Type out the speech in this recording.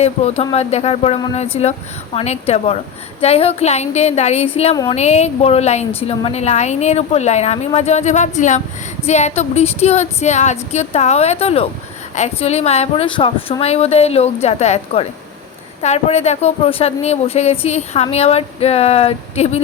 প্রথমবার দেখার পরে মনে হয়েছিল অনেকটা বড়। যাই হোক, লাইনটে দাঁড়িয়েছিলাম, অনেক বড় লাইন ছিল, মানে লাইনের উপর লাইন। আমি মাঝে মাঝে ভাবছিলাম যে এত বৃষ্টি হচ্ছে আজকে তাও এত লোক। অ্যাকচুয়ালি মায়াপুরে সবসময় বোধহয় লোক যাতায়াত করে। তারপরে দেখো প্রসাদ নিয়ে বসে গেছি আমি আবার টেবিল।